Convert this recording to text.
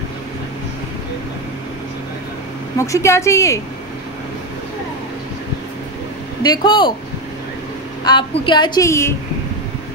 मोक्षु क्या चाहिए? देखो आपको क्या चाहिए?